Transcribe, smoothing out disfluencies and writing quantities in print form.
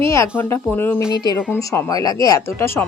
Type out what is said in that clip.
1 ঘন্টা 15 মিনিট এরকম সময় লাগে, এতটা সময়।